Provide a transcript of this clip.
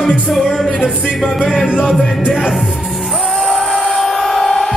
Coming so early to see my band Love and Death.